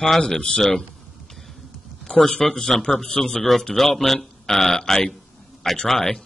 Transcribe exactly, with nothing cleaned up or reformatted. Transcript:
Positive. So, course focuses on personal growth development. Uh, I, I try.